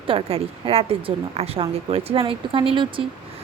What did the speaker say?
তরকারি রাতের জন্য, আর সঙ্গে করেছিলাম একটুখানি লুচি।